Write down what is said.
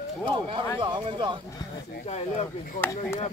เป็นสองเป็นสองตัดสินใจเลือกผิดคนก็เงี้ย。